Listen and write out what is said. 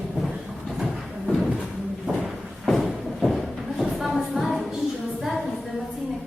Ми вже з вами знаємо, що здатність до емоційних